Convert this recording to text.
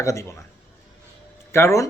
টাকা দিব না। কারণ।